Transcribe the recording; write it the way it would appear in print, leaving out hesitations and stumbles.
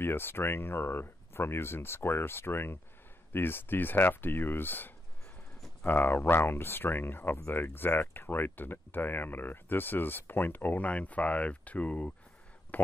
Via string or from using square string. These have to use round string of the exact right diameter. This is 0.095 to